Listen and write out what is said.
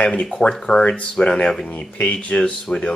Have any court cards, we don't have any pages, we don't